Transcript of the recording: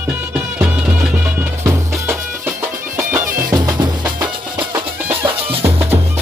(no speech)